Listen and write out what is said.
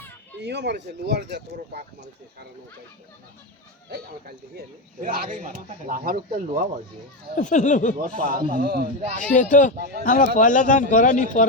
ইও মারিছে লোয়ার যা তোর পাক মারিছে সারা নৌকায়। এই আমার কাল দেখি এলো। লাফার উত্তর লোহা মারছে, লোহার পাক। সে তো আমরা পয়লা ধান করানি পর।